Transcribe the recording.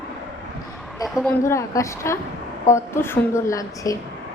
দেখো বন্ধুরা, আকাশটা কত সুন্দর লাগছে।